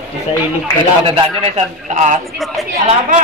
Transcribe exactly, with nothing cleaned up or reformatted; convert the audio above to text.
Sa ilog Dito padadaan yun ay sa taas. Alaba.